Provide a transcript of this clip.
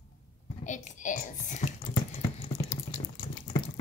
It is.